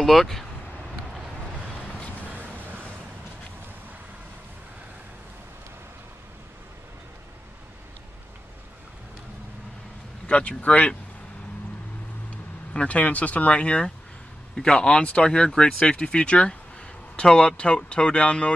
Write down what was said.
Look. Got your great entertainment system right here. You got OnStar here, great safety feature. Toe up, toe down mode.